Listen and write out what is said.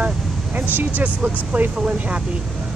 And she just looks playful and happy.